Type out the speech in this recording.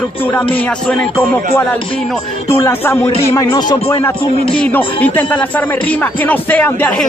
Estructura mía suenen como cual albino. Tú lanzas muy rima y no son buenas tu menino. Intenta lanzarme rimas que no sean de Argentina.